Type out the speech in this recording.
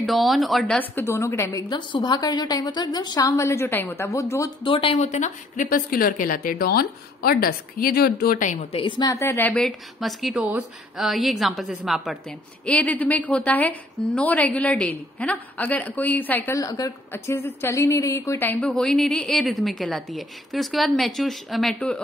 Don और dusk दोनों के टाइम, एकदम सुबह का जो टाइम होता है, एकदम शाम वाले जो टाइम होता है, वो दो टाइम होते हैं ना, क्रिपस्कुलर कहलाते हैं, डॉन और डस्क, ये जो दो टाइम होते हैं। इसमें आता है रैबिट, मस्कीटोज, ये एग्जांपल्स इसमें आप पढ़ते हैं। एरिथमिक होता है no regular daily, है ना, अगर कोई साइकिल अगर अच्छे से चल ही नहीं रही, कोई टाइम पे हो ही नहीं रही, एरिथमिक कहलाती है। फिर उसके बाद